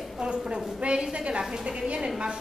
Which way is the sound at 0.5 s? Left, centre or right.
Right.